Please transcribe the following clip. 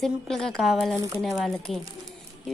సింపుల్గా కావాలనుకునే వాళ్ళకి.